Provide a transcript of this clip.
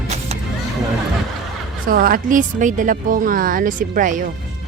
So, at least may dala pong ano si Bri, oh.